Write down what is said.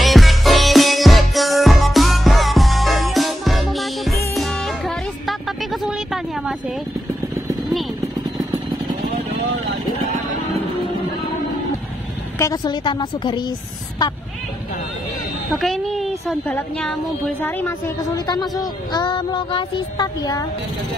Memasuki garis start tapi kesulitan ya Mas. Ini. Oke, kesulitan masuk garis start. Oke, ini sound balapnya Mumbulsari masih kesulitan masuk lokasi start ya.